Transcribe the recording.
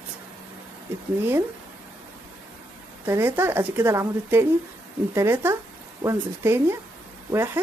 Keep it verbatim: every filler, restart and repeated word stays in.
اتنين، تلاتة. ادي كده العمود التاني من تلاتة، وانزل تاني واحد.